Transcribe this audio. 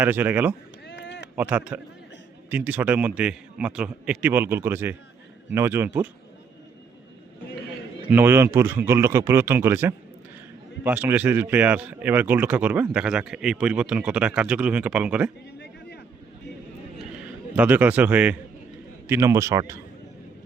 বাইরে চলে গেল। অর্থাৎ তিনটি শটের মধ্যে মাত্র একটি বল গোল করেছে নবজীবনপুর। নবজীবনপুর গোলরক্ষক পরিবর্তন করেছে। 5 নম্বর জার্সির প্লেয়ার এবার গোল রক্ষা করবে। দেখা যাক এই পরিবর্তন কতটা কার্যকরী ভূমিকা পালন করে। দাদু একাদশের হয়ে 3 নম্বর শট।